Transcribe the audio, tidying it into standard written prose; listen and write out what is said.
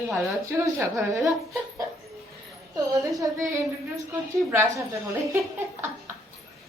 ভালো আছো? সকালবেলা তোমাদের সাথে ইন্ট্রোডিউস করছি ব্রাশ হাতে করে।